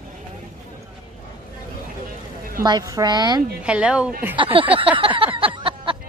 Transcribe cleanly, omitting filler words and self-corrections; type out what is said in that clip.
My friend. Hello.